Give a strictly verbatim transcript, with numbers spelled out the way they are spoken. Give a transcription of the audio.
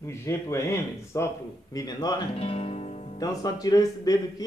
Do G pro M, do Sol pro Mi menor, né? Então só tira esse dedo aqui.